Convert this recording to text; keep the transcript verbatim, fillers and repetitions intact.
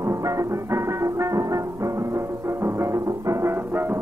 (no speech)